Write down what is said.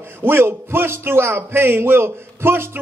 We'll push through our pain. We'll push through.